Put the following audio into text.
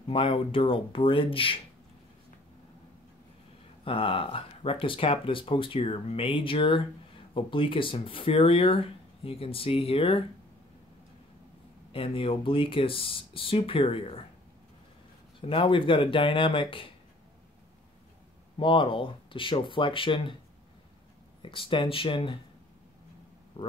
Myodural bridge, rectus capitis posterior major, obliquus inferior, you can see here, and the obliquus superior. So now we've got a dynamic model to show flexion, extension,